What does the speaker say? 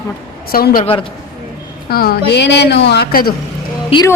Sound ಬರಬಾರ್ದು. ಹಾಂ, ಏನೇನು ಹಾಕೋದು ಇರು.